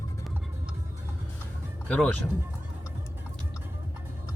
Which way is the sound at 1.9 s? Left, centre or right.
Left.